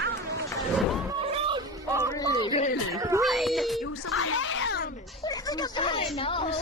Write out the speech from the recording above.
Oh, really? Really? It was something I am. I know.